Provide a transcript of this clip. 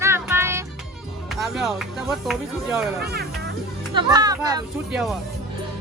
น้ำไป อาบแล้วแต่ว่าตัวมีชุดเดียวเลยเหรอ สภาพ สภาพชุดเดียวอ่ะ